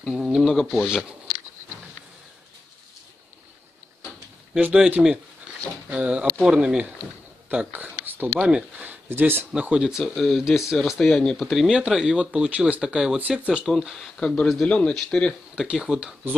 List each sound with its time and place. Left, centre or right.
0.0 s speech: centre
4.6 s speech: right
7.7 s a sound: right
8.4 s speech: centre
9.1 s speech: right
9.5 s speech: centre
11.0 s speech: centre
13.7 s speech: centre
14.6 s speech: centre
15.5 s speech: centre